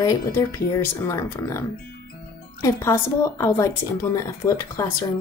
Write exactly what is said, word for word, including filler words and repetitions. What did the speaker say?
With their peers and learn from them. If possible, I would like to implement a flipped classroom.